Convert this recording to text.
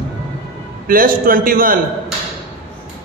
Plus 21.